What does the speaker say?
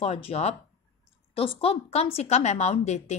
For job, तो उसको कम से कम अमाउंट देते।